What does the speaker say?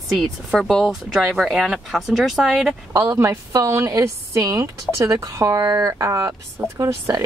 Seats for both driver and passenger side. All of my phone is synced to the car apps. Let's go to settings.